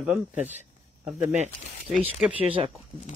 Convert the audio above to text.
Of them, because of the three scriptures are